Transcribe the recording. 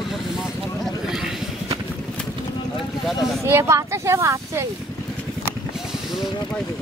সে পাচ্ছে, সে পাচ্ছে।